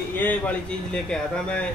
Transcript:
ये वाली चीज लेके आया था मैं।